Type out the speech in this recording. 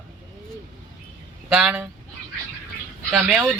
તાણ તમે એવું.